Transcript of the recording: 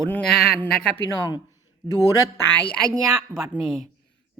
ลงานนะคะ พี่น้อง ดูแล้วตายอะยะบัดนี้